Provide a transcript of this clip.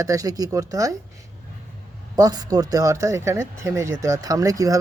আসলে কি করতে হয়? ওয়াকফ করতে হয়, অর্থাৎ এখানে থেমে যেতে হয়। থামলে কিভাবে?